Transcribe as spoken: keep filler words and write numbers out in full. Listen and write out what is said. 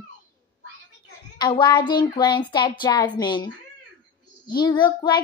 Aladdin glanced at Jasmine. You look like